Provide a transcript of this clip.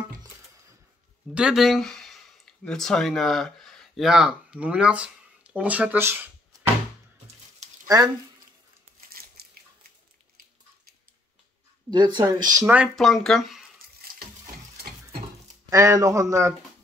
Dit ding. Dit zijn, ja, noem je dat? Onderzetters. En dit zijn snijplanken. En nog een